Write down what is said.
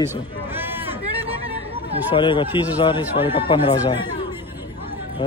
इस वाले का 30,000, इस वाले का 15,000।